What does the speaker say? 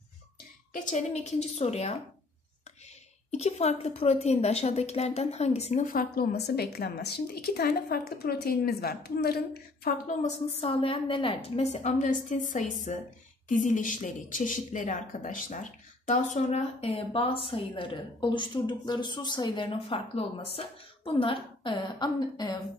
Geçelim ikinci soruya. İki farklı proteinde aşağıdakilerden hangisinin farklı olması beklenmez? Şimdi iki tane farklı proteinimiz var. Bunların farklı olmasını sağlayan nelerdir? Mesela aminoasitin sayısı, dizilişleri, çeşitleri arkadaşlar. Daha sonra bağ sayıları, oluşturdukları su sayılarının farklı olması. Bunlar